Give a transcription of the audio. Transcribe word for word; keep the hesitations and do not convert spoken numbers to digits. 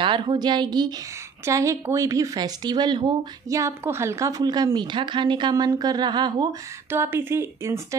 हो जाएगी। चाहे कोई भी फेस्टिवल हो या आपको हल्का फुल्का मीठा खाने का मन कर रहा हो तो आप इसे इंस्टेंट।